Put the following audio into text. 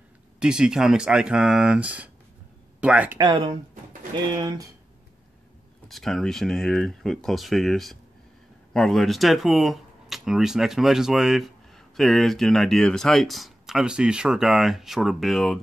DC Comics Icons, Black Adam, and just kind of reaching in here with close figures. Marvel Legends Deadpool, and recent X-Men Legends wave. So here he is, get an idea of his heights. Obviously, short guy, shorter build.